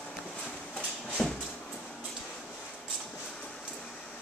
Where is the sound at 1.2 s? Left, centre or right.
Centre.